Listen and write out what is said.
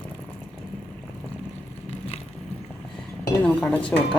ഇനി നമുക്ക് അടച്ചു വെക്കാം.